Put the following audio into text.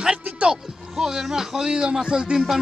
ejército! Joder, me ha jodido, mazo el tímpano.